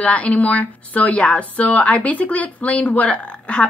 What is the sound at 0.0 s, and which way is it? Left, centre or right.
Speech, left.